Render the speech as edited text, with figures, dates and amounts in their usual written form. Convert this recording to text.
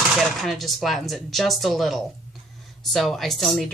Again, it kind of just flattens it just a little. So I still need to